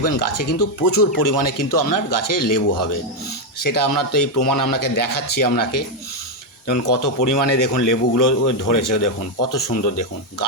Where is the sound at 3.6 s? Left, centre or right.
Left.